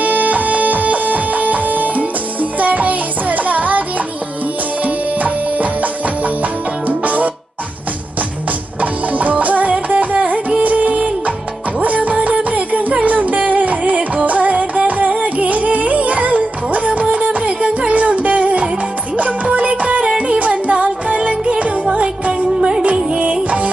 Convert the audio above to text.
தடை சொல்லாதே நீயே. கோவர்தனகிரியில் கோரமான மிருகங்கள் உண்டு. கோவர்தனகிரியில் கோரமான மிருகங்கள் உண்டு. சிங்கம் போலே கரடி வந்தால் கலங்கிடுவாய் கண்மணியே.